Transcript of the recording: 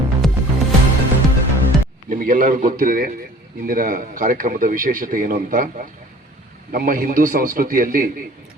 ನಿಮಗೆಲ್ಲರಿಗೂ ಗೊತ್ತಿದೆ ಇಂದಿನ ಕಾರ್ಯಕ್ರಮದ ವಿಶೇಷತೆ ಏನು ಅಂತ. ನಮ್ಮ ಹಿಂದೂ ಸಂಸ್ಕೃತಿಯಲ್ಲಿ.